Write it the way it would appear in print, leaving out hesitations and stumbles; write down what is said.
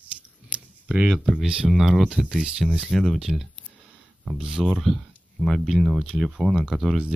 Привет, прогрессивный народ, это Истинный Исследователь. Обзор мобильного телефона, который сделан.